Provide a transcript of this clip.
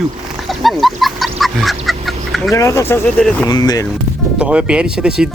ઉંદેડો હતો સરસ્વતી. ઉંદેલ. તો હવે પહેરી છે તે સીધી.